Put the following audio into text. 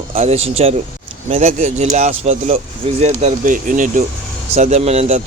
ఆదేశించారు. మెదక్ జిల్లా ఆసుపత్రిలో ఫిజియోథెరపీ యూనిట్ సాధ్యమైనంత.